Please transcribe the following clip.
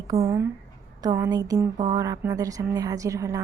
আলাইকুম। তো অনেক দিন পর আপনাদের সামনে হাজির হলাম।